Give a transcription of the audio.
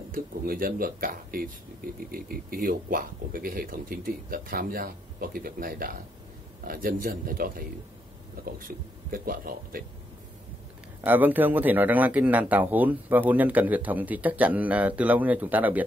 Thức của người dân và cả cái hiệu quả của cái hệ thống chính trị đã tham gia vào cái việc này đã dần dần đã cho thấy là có sự kết quả rõ rệt. Vâng, thưa ông, có thể nói rằng là cái nạn tảo hôn và hôn nhân cận huyết thống thì chắc chắn từ lâu nay chúng ta đã biết.